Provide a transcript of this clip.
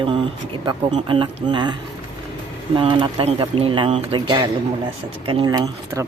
Yung iba kong anak na mga natanggap nilang regalo mula sa kanilang trabaho.